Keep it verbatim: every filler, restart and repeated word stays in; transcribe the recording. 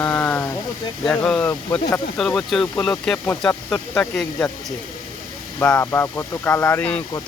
দেখো, পঁচাত্তর বছর উপলক্ষে পঁচাত্তরটা কেক যাচ্ছে। বা বা কত কালারিং, কত।